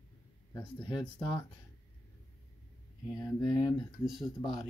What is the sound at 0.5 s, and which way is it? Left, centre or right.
Speech, centre.